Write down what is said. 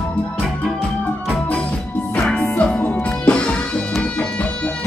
Saxophone.